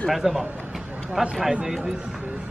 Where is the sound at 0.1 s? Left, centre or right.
Centre.